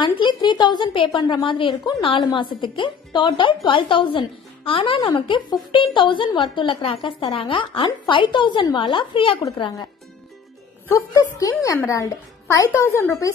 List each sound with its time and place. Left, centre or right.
0.0 s a woman's voice: centre
11.3 s a woman's voice: centre